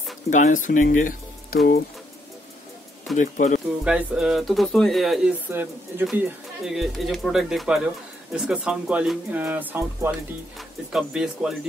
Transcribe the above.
गाने सुनेंगे। तो देख पा रहे हो। तो गाइस, तो दोस्तों इस जो कि ये जो प्रोडक्ट देख पा रहे हो, इसका साउंड क्वालिटी, इसका बेस क्वालिटी।